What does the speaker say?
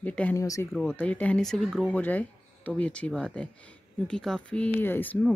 ये टहनियों से ग्रो होता है। ये टहनी से भी ग्रो हो जाए तो भी अच्छी बात है, क्योंकि काफ़ी इसमें।